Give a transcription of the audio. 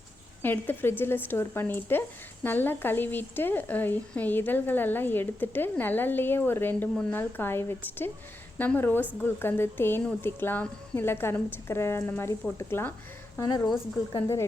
எடுத்து ஃப்ரிட்ஜில் ஸ்டோர் பண்ணிவிட்டு நல்லா கழுவிட்டு இதழ்களெல்லாம் எடுத்துட்டு நிழல்லையே ஒரு 2-3 நாள் காய வச்சுட்டு நம்ம ரோஸ் குல்கந்து தேன் ஊற்றிக்கலாம், இல்லை கரும்பு சக்கரை அந்த மாதிரி போட்டுக்கலாம். ஆனால் ரோஸ் குல்கந்து.